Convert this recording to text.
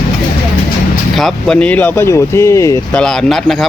ครับวันนี้เราก็อยู่ที่ตลาดนัดนะครับ